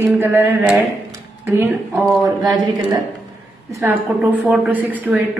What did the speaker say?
तीन कलर है, red, green और गाजरी कलर। इसमें आपको 24, 26, 28,